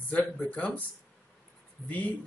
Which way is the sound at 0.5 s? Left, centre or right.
Left.